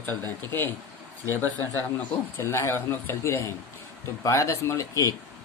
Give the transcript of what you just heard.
चल रहे हैं, ठीक है। सिलेबस के अनुसार हम लोग को चलना है और हम लोग चल भी रहे हैं। तो 12.1।